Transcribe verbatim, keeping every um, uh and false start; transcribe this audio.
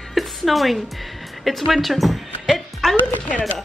It's snowing. It's winter. It, I live in Canada.